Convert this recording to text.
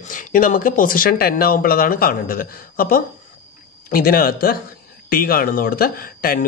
ഇനി നമുക്ക് പൊസിഷൻ 10 ആവുമ്പോഴതാണ് കാണേണ്ടത്. അപ്പം ഇതിനകത്ത് ടി കാണുന്നിടത്ത് 10.